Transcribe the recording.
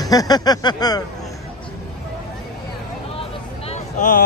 Oh,